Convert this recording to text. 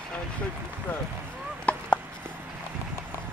And take the step.